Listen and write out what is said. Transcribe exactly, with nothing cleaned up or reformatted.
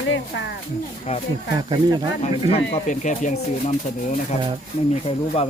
เลขฝาก ครับ ฝากก็มีเนาะ ทางช่องก็เป็นแค่เพียงสื่อนำเสนอนะครับ ครับ ไม่มีใครรู้ว่า